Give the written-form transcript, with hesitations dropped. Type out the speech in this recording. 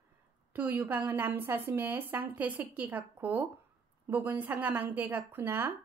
두 유방은 암사슴의 쌍태 새끼 같고 목은 상아망대 같구나.